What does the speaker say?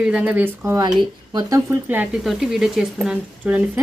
విధంగా వేసుకోవాలి, మొత్తం ఫుల్ క్లారిటీ తోటి వీడియో చేస్తున్నాను చూడండి ఫ్రెండ్స్.